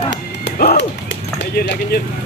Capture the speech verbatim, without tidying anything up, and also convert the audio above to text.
Oh. Ayo, Jir, yakin Jir.